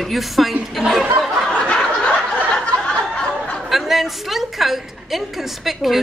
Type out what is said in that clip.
You find in your pocket. And then slink out inconspicuous.